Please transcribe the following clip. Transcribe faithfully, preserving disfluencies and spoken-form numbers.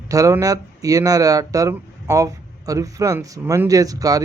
ठरवण्यात येणाऱ्या term of reference म्हणजेच.